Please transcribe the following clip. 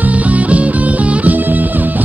(no speech)